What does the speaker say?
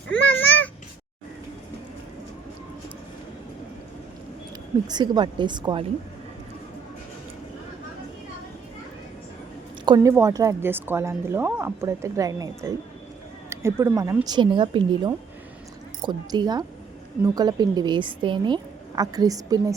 మిక్సీకి పట్టేసుకోవాలి. కొన్ని water add చేసుకోవాలి అందులో, అప్పుడైతే గ్రైండ్ అవుతుంది. ఇప్పుడు మనం శనగపిండిలో కొద్దిగా నూకల పిండి వేస్తేనే ఆ క్రిస్పీనెస్.